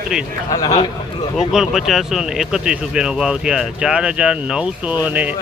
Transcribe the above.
4931 રૂપિયાનો ભાવ થયા, 4900 ને.